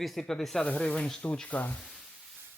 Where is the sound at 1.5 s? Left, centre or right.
Left.